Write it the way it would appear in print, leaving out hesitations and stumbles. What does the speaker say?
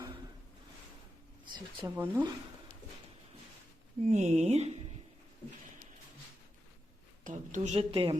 Це воно? Ні. Так, дуже темно.